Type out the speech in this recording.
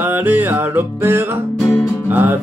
Aller à l'opéra.